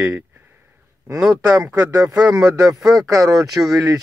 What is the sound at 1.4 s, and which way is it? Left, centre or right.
Speech, right.